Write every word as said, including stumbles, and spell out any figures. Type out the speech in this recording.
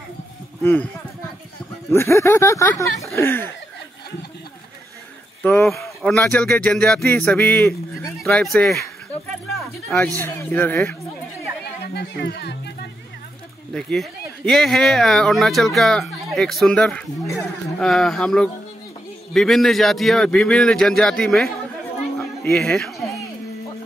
हम्म। तो अरुणाचल के जनजाति सभी ट्राइब से आज इधर है। देखिए ये है अरुणाचल का एक सुंदर, आ, हम लोग विभिन्न जातीय विभिन्न जनजाति में ये है।